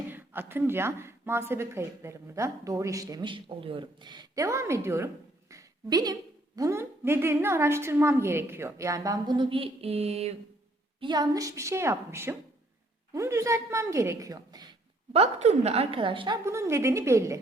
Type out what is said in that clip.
Atınca muhasebe kayıtlarımı da doğru işlemiş oluyorum. Devam ediyorum. Benim bunun nedenini araştırmam gerekiyor. Yani ben bunu bir yanlış bir şey yapmışım. Bunu düzeltmem gerekiyor. Baktığımda arkadaşlar bunun nedeni belli.